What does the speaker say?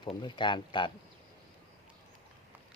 ผมด้วยการตัด